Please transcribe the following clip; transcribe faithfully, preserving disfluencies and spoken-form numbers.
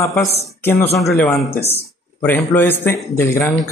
Mapas que no son relevantes. Por ejemplo, este del Gran